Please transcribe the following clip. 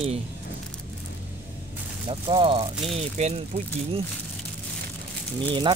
แล้วก็นี่เป็นผู้หญิง มีนัก